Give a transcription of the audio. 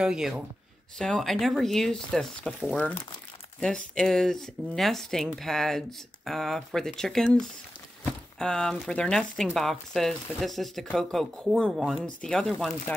You. So I never used this before. This is nesting pads for the chickens, for their nesting boxes, but this is the Coco Coir ones. The other ones I